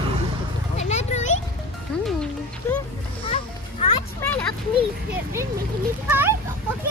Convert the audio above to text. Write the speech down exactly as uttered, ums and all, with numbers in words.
है ना ध्रुवी? आज मैंने अपनी फेवरेट मिठी मिठाई।